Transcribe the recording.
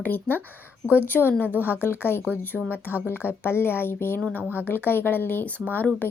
ಇದನ್ನ ಗೊಜ್ಜು ಅನ್ನೋದು ಹಾಗಲಕಾಯಿ ಗೊಜ್ಜು ಮತ್ತು ಹಾಗಲಕಾಯಿ ಪಲ್ಯ ಇವೇನು ನಾವು ಹಾಗಲಕಾಯಿಗಳಲ್ಲಿ ಸುಮಾರು.